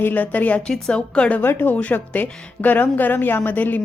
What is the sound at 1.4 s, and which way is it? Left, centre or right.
A woman's voice, left.